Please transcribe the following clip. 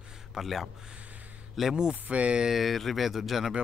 Parliamo. Le muffe, ripeto, già ne abbiamo